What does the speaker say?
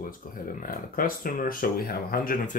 Let's go ahead and add a customer. So we have 150.